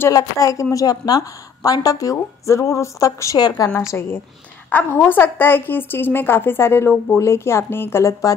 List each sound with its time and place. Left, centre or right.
0.1 s a woman's voice: left
3.3 s a woman's voice: left
3.8 s a woman's voice: left
4.6 s a woman's voice: left